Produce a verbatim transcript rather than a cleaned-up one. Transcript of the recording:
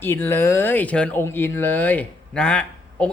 อินเลย เชิญองค์อินเลยนะฮะองค์